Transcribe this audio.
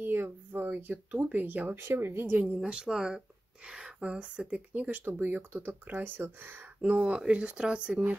И в Ютубе я вообще видео не нашла с этой книгой, чтобы ее кто-то красил. Но иллюстрации мне